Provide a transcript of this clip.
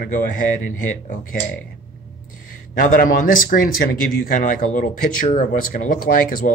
Go ahead and hit OK. Now that I'm on this screen, it's going to give you kind of like a little picture of what it's going to look like, as well.